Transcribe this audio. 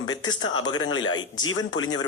വ്യത്യസ്ത അപകടങ്ങളിലായി ജീവൻ പൊലിഞ്ഞവരുടെ.